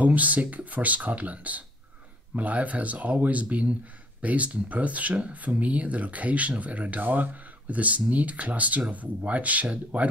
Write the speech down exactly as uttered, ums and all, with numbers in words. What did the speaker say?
Homesick for Scotland. My life has always been based in Perthshire. For me, the location of Edradour, with its neat cluster of white shed, white.